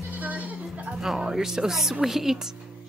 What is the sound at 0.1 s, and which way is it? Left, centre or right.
Bleat, right.